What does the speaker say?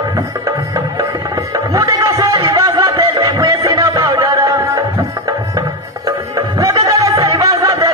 मुंडी कसोरी बाजला ते मुए सिना पाउडर।